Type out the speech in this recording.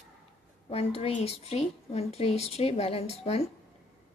1 3 is 3, 1 3 is 3, balance 1.